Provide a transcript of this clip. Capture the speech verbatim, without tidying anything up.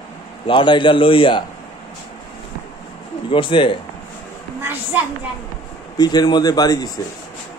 লাডাইটা লইয়া কি করছে, পিঠের মধ্যে বাড়ি দিছে।